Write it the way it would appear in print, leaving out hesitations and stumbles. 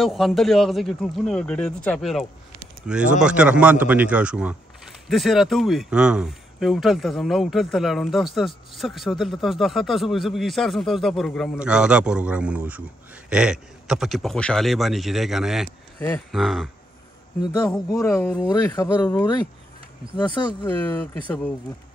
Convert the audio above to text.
خندلې هغه ځای کې ټوپونه ګډېده چاپېره و. وې زه بخت رحمان ته په نکاح شوم. داسې راته ووې. وې هوټل ته ځم، نو هوټل ته لاړم. دا تاسو څه قصه وه دلته؟ تاسو دا ښه، تاسو به زه پکې ایسار شوم، تاسو دا پروګرامونه کوئ. دا پروګرامونه وشو. ته پکې په خوشحالۍ باندې چې دی که نه. نو دا خو ګوره ورورۍ خبره، ورورۍ دا څه قصه به وکړو.